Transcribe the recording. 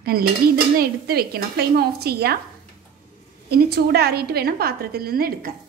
കണ്ടില്ലേ? ഇനി ഇതൊന്ന് എടുത്ത് വെക്കണം. ഫ്ലെയിം ഓഫ് ചെയ്യുക. ഇനി ചൂടാറിയിട്ട് വേണം പാത്രത്തിൽ നിന്ന് എടുക്കാൻ.